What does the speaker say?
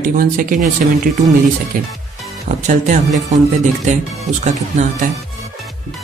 31 second and 72 milli second. अब चलते हैं अगले फ़ोन पे, देखते हैं उसका कितना आता है।